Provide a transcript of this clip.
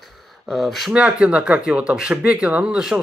В Шмякина, как его там, Шебекина. Ну, начнем.